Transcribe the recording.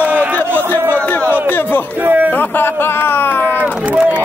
Tiempo, tiempo, tiempo, tiempo.